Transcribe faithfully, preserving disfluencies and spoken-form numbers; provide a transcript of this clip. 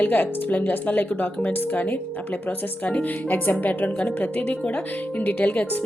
Explain చేస్తున్నాను. Like documents కానీ, apply process కానీ, ఎగ్జామ్ ప్యాటర్న్ కానీ, ప్రతిదీ కూడా ఇన్ డీటెయిల్గా ఎక్స్ప్లెయిన్.